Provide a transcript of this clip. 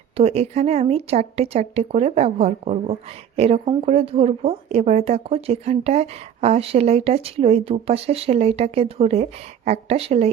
তো এখানে আমি চারটে চারটে করে ব্যবহার করব। এরকম করে ধরবো। এবারে দেখো যেখানটায় সেলাইটা ছিল এই দুপাশের সেলাইটাকে ধরে একটা সেলাই।